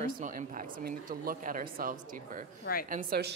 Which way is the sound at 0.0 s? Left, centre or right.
Right.